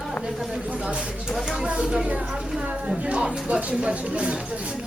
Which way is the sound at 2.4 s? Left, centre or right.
Centre.